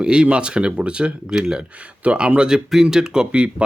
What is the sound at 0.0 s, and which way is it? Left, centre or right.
Speech, right.